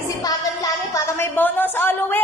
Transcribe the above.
Sipagan lagi para may bonus always.